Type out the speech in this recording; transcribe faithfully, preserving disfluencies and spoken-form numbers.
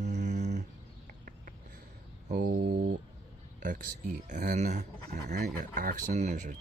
O X E N. All right, got oxen. There's a